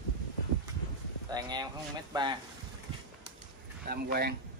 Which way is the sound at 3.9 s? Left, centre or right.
Right.